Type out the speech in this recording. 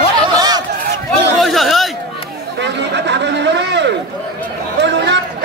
Ôi trời ơi.